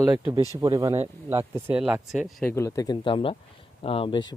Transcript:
একটু বেশি পরিমাণে লাগছে, সেগুলোতে কিন্তু আমরা বেশি।